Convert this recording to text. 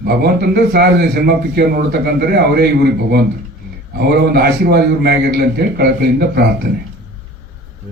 ಭಗವಂತ ಅಂದ್ರೆ sir, cinema picture ನೋಡ್ತಕ್ಕಂಥವ್ರೆ ಅವರೇ ಇವ್ರಿಗೆ ಭಗವಂತರು. ಅವರ ಒಂದು ಆಶೀರ್ವಾದ ಇವ್ರ ಮ್ಯಾಗಿರ್ಲಿ ಅಂತೇಳಿ ಕಳಕಳಿಯಿಂದ ಪ್ರಾರ್ಥನೆ.